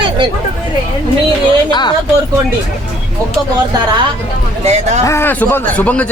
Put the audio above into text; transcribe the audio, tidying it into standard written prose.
మీరు ఏమైనా కోరుకోండి, ముక్క కోరతారా లేదా? శుభంగా.